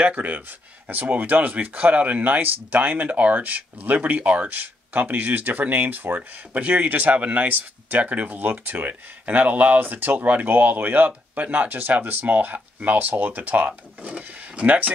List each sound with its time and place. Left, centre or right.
0.0 s speech: right
12.0 s speech: right
13.7 s speech: right